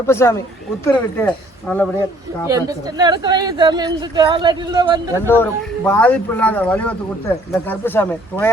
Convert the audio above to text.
கருப்பசாமி உத்தரவிட்டு நல்லபடியாக காப்பாற்று. எந்த ஒரு பாதிப்பு இல்லாத வழிவகுத்து கொடுத்து இந்த கருப்பசாமி துணை.